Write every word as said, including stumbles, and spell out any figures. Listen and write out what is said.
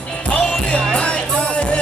เขาเรียกหายใจ